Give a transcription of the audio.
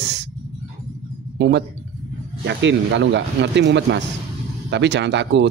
Mumet. Yakin kalau nggak ngerti mumet, Mas. Tapi jangan takut.